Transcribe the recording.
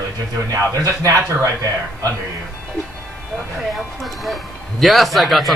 Just do it now. There's a snatcher right there under you. Okay, I'll put the. Yes, I got some.